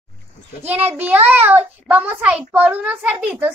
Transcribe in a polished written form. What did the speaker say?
Y en el video de hoy vamos a ir por unos cerditos.